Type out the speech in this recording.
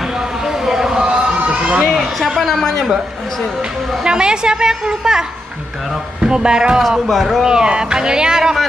Ini siapa namanya, Mbak? Namanya siapa ya, aku lupa. Mubarok. Mubarok. Mas Mubarok. Iya, panggilnya Rok.